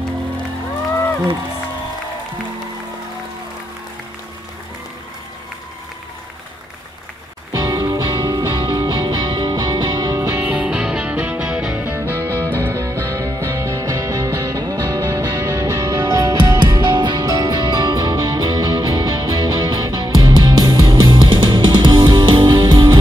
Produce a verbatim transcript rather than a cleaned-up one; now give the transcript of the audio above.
Thanks.